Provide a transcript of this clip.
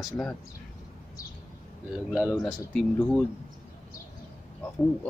Sa lahat. Lalong-lalo na sa Team Luhod. Ahu.